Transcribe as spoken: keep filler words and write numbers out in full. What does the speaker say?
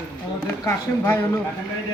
আমাদের কাশিম ভাই হলো।